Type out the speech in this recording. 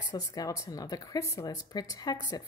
Exoskeleton of the chrysalis protects it.